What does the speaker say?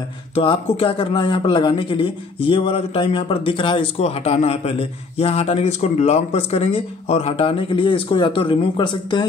तो आपको क्या करना है, यहाँ पर लगाने के लिए ये वाला जो टाइम यहाँ पर दिख रहा है इसको हटाना है पहले। यहाँ हटाने के लिए इसको लॉन्ग प्रेस करेंगे और हटाने के लिए इसको या तो रिमूव कर सकते हैं।